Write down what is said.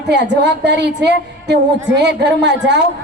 આ જવાબદારી છે કે હું જે ઘરમાં જાઉં.